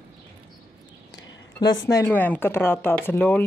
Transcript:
Լցնելու եմ կտրատած լոլիկ։